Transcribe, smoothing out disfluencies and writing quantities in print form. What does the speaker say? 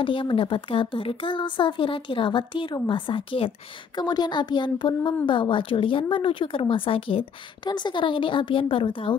Dia mendapat kabar kalau Safira dirawat di rumah sakit. Kemudian Abian pun membawa Julian menuju ke rumah sakit. Dan sekarang ini Abian baru tahu.